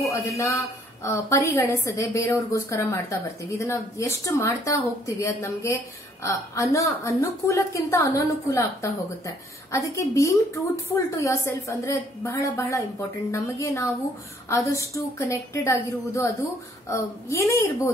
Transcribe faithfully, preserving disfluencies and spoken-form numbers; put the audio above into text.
ಅದನ್ನ ಆ, ಪರಿಗಣಿಸದೆ ಬೇರೆಯವ್ರಿಗೋಸ್ಕರ ಮಾಡ್ತಾ ಬರ್ತೀವಿ. ಇದನ್ನ ಎಷ್ಟು ಮಾಡ್ತಾ ಹೋಗ್ತೀವಿ, ಅದ್ ನಮ್ಗೆ ಆ, ಅನ ಅನುಕೂಲಕ್ಕಿಂತ ಅನನುಕೂಲ ಆಗ್ತಾ ಹೋಗುತ್ತೆ. ಅದಕ್ಕೆ being truthful to yourself ಅಂದ್ರೆ ಬಹಳ ಬಹಳ ಇಂಪಾರ್ಟೆಂಟ್. ನಮಗೆ ನಾವು ಆದಷ್ಟು ಕನೆಕ್ಟೆಡ್ ಆಗಿರುವುದು, ಅದು ಆ, ಏನೇ ಇರಬಹುದು.